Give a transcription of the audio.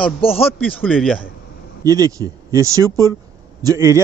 और बहुत peaceful area है। ये देखिए, ये शिवपुर जो एरिया।